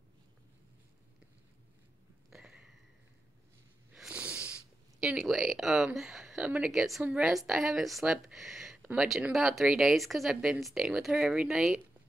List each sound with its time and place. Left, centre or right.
2.3 s a sound: centre
3.9 s wheeze: centre
5.0 s a woman's voice: centre